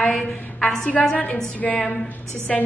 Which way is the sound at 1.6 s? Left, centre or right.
Left.